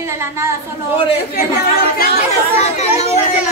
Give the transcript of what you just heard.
De la nada, solo. Por eso.